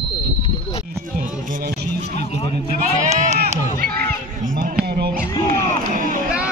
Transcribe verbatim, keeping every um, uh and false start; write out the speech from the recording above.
Krzysztof Golasiński z numerem dziewiętnastym Makarow.